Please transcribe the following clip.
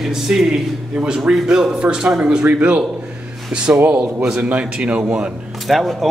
You can see it was rebuilt. The first time it was rebuilt, it's so old, was in 1901. That